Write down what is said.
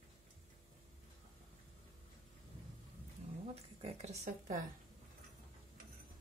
Вот какая красота.